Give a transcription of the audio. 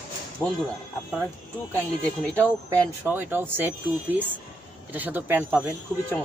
বন্ধুরা আপনারা একটু কাইন্ডলি দেখুন, এটাও প্যান্ট সহ, এটাও সেট 2 পিস, এটার সাথেও প্যান্ট পাবেন, খুবই চমৎকার।